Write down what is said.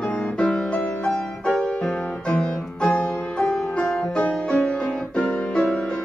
(no speech)